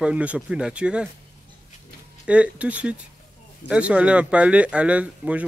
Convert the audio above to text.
Ne sont plus naturelles. Et tout de suite, elles sont allées en parler à leur... Bonjour.